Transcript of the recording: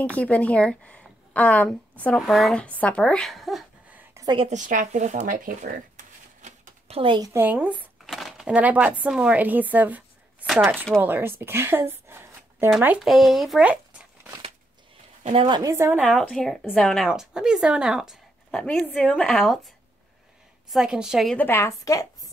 Keep in here so I don't burn supper because I get distracted with all my paper play things. And then I bought some more adhesive Scotch rollers because they're my favorite. And then let me zone out here. Zone out. Let me zone out. Let me zoom out so I can show you the baskets.